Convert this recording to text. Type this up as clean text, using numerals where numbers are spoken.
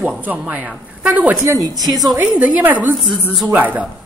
网状脉啊。但如果今天你切之后，哎，你的叶脉怎么是直直出来的？